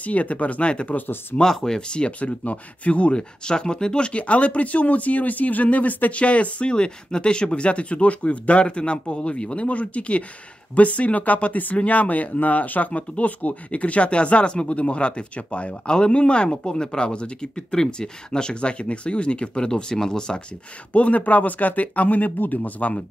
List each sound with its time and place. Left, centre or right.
0.0 s speech: left
1.4 s speech: centre
1.9 s speech: left
3.2 s speech: centre; by 6.2 s left
6.2 s speech: left
20.9 s speech: left